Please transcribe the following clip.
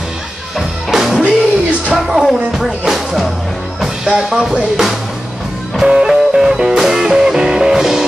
Please come on and bring it back my way.